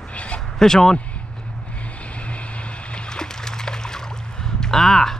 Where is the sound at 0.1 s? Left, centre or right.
Left.